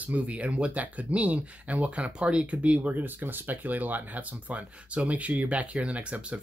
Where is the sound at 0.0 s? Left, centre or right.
Right.